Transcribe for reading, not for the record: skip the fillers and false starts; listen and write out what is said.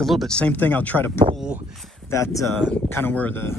A little bit same thing. I'll try to pull that kind of where the